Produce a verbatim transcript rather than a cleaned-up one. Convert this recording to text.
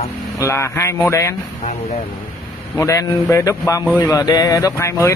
Là hai model. Hai model. Model bê vê ba mươi và đê vê hai mươi.